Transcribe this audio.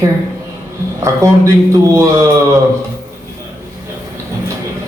According to